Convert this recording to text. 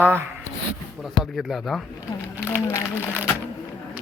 प्रसाद घेतला आता.